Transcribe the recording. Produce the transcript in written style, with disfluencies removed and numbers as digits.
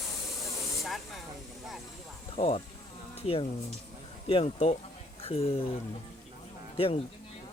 ทอดเที่ยงโต๊ะคืน เที่ยง